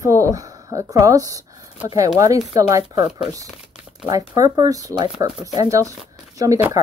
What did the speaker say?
Cross. Okay, what is the life purpose? Life purpose, life purpose. Angels, show me the card.